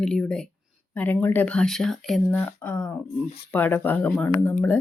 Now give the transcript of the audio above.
മരങ്ങളുടെ ഭാഷ എന്ന പാഠഭാഗമാണ് നമ്മൾ.